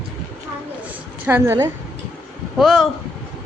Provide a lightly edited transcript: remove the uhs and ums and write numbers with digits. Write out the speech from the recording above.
छान झालं हो.